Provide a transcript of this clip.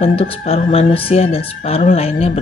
Bentuk separuh manusia dan separuh lainnya.